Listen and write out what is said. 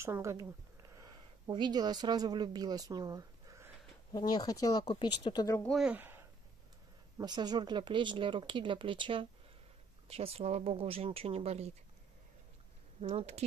Прошлом году. Увидела и сразу влюбилась в него. Вернее, хотела купить что-то другое. Массажер для плеч, для руки, для плеча. Сейчас, слава богу, уже ничего не болит. Но такие.